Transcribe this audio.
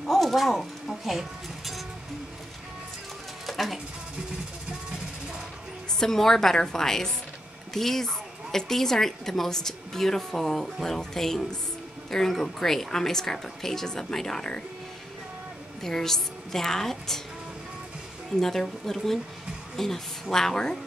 Oh, wow. Okay. Okay. Some more butterflies. These, if these aren't the most beautiful little things, they're going to go great on my scrapbook pages of my daughter. There's that. Another little one. And a flower.